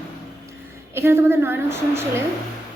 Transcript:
এখানে তোমাদের 9 নং সৃজনশীলে।